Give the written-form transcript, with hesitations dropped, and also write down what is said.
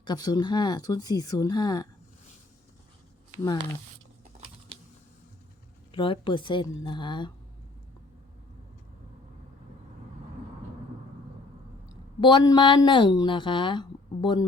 กับ 05 04 05 มา100%นะคะ บนมา1นะคะ บน